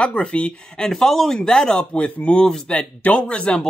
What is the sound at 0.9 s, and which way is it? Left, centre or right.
Speech, centre.